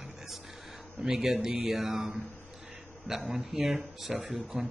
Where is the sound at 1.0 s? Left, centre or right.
Centre.